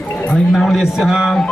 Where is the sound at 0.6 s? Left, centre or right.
Centre.